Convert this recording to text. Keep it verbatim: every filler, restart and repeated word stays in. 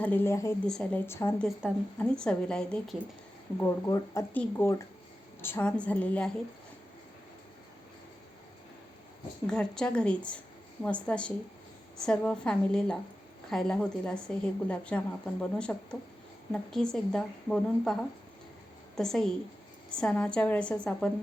झालेले आहेत, दिसायला छान दिसतात आणि चवीलाही देखील गोड गोड अति गोड छान झालेले आहेत. घरच्या घरीच मस्त असे सर्व फॅमिलीला खायला होतील असे हे गुलाबजाम आपण बनवू शकतो. नक्कीच एकदा बनवून पहा. तसंही सणाच्या वेळेसच आपण.